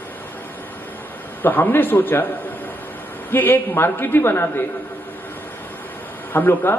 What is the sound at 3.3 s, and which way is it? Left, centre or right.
A man's voice, left.